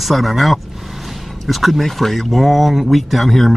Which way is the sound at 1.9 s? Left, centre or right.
Centre.